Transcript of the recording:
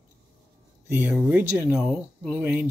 The original Blue Angel.